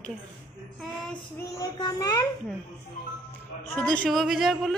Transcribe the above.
Sreelekha ma'am. শুধু শুভ বিজয় বললে।